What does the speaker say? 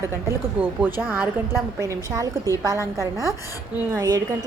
గంటలకు గోపూజ, 6 గంటల 30 నిమిషాలకు దీపాలంకరణ, 7 గంటల.